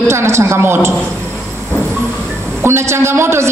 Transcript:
Na changamoto. Kuna changamoto.